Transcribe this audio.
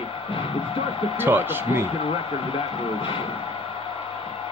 It starts to feel like a Touch me. broken record with that move.